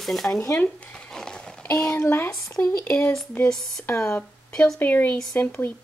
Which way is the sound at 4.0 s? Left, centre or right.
Centre.